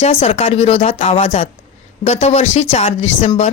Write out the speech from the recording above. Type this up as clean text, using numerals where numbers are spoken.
सरकारविरोधात आवाजात गतवर्षी 4 डिसेंबर.